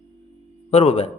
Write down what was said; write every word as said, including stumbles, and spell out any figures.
बरोबर.